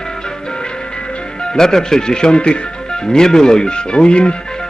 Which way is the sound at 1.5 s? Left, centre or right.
Centre.